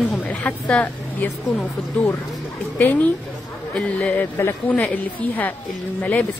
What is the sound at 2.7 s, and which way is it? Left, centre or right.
A woman's voice, left.